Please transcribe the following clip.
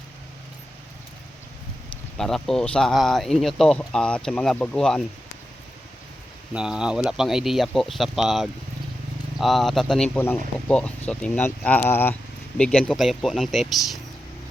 Para po sa inyo to at sa mga baguhan na wala pang idea po sa pag tatanim po ng upo. So tingnan, bigyan ko kayo po ng tips.